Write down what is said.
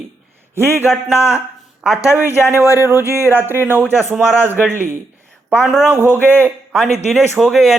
ही घटना 28 जानेवारी रोजी रात्री 9च्या सुमारास घडली. पांडुरंग होगे आणि दिनेश होगे.